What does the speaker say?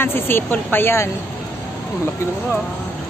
Sisipol pa yan. Ang laki naman ah.